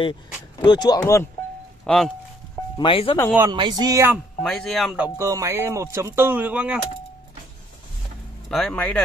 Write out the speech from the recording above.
Ưa chuộng luôn. Vâng. Máy rất là ngon, máy GM, động cơ máy 1.4 các bác nhá. Đấy, máy đề.